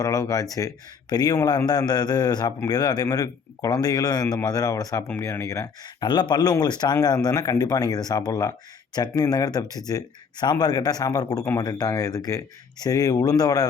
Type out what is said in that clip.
ஓரளவுக்கு ஆச்சு. பெரியவங்களாக இருந்தால் அந்த இது சாப்பிட முடியாது. அதேமாதிரி குழந்தைகளும் இந்த மதுரா வடை சாப்பிட முடியாதுன்னு நினைக்கிறேன். நல்லா பல் உங்களுக்கு ஸ்ட்ராங்காக இருந்ததுன்னா கண்டிப்பாக நீங்கள் இதை சாப்பிட்லாம். சட்னி இருந்தால் தப்பிச்சிச்சு. சாம்பார் கேட்டால் சாம்பார் கொடுக்க மாட்டேன்ட்டாங்க இதுக்கு. சரி, உளுந்த வடை.